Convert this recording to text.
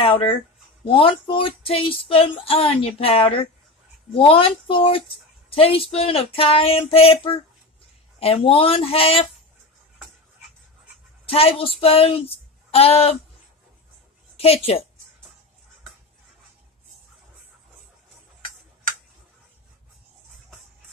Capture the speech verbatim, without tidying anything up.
Powder, one fourth teaspoon of onion powder, one fourth teaspoon of cayenne pepper, and one half tablespoons of ketchup.